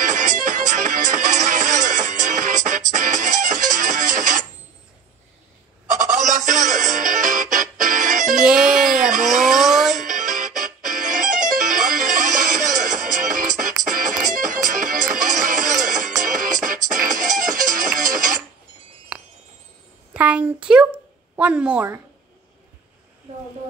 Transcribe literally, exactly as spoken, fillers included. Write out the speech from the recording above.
Yeah, boy. Thank you. One more. No, no.